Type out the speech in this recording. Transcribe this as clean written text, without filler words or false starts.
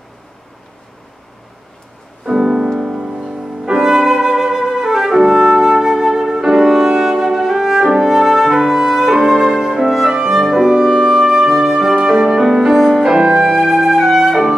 (no speech)